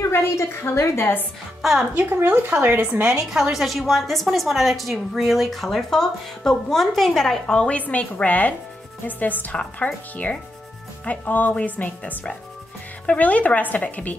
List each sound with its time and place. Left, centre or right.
0.1 s a woman's voice: left
1.6 s a woman's voice: centre
2.0 s a woman's voice: right
3.0 s a woman's voice: centre; by 14.1 s left